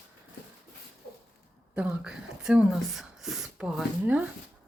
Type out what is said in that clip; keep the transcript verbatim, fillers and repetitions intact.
Так, це у нас спальня.